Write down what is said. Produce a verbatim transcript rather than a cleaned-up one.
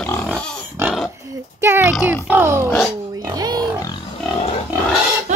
Que que foi, hein?